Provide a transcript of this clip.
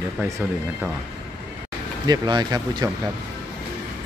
เดี๋ยวไปโซนอื่นกันต่อ เรียบร้อยครับผู้ชมครับ